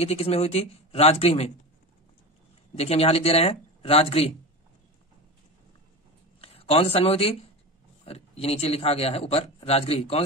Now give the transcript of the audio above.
थी, किसमें हुई थी? राजगृह में। देखिए हम यहां लिख दे रहे हैं राजगृह। कौन से सन में हुई थी? ये नीचे लिखा गया है ऊपर राजगृह। कौन